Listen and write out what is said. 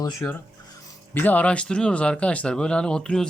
Çalışıyorum. Bir de araştırıyoruz arkadaşlar. Böyle hani oturuyoruz.